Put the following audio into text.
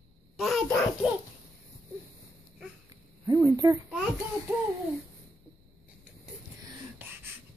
Hi, Winter.